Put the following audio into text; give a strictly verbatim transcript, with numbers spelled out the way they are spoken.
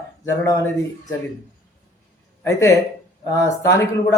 జరగడం అనేది జరిగింది. అయితే ఆ, స్థానికులు కూడా.